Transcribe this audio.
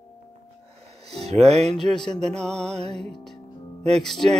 Strangers in the night, exchange.